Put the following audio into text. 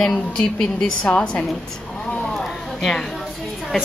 Then dip in this sauce and eat. Yeah.